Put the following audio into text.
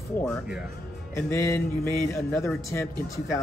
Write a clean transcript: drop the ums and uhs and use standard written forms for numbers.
Yeah. And then you made another attempt in